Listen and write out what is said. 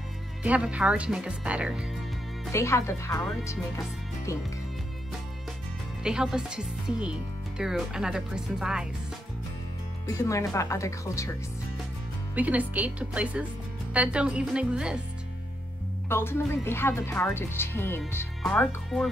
They have a power to make us better. They have the power to make us think. They help us to see through another person's eyes. We can learn about other cultures. We can escape to places that don't even exist. But ultimately, they have the power to change our core.